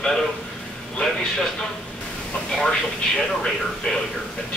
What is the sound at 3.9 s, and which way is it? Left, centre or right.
Speech, centre.